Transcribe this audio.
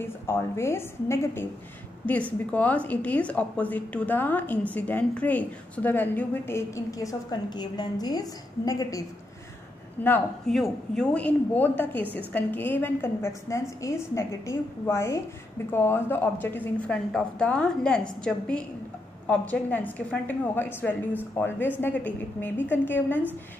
Is always negative. This because it is opposite to the incident ray. So the value we take in case of concave lens is negative. Now U in both the cases, concave and convex lens, is negative. Why? Because the object is in front of the lens. जब भी object lens के front में होगा, its value is always negative. It may be concave lens,